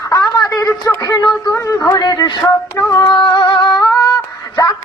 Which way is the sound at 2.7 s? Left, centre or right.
Left.